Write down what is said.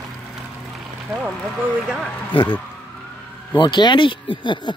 Tell them, look what we got. You want candy?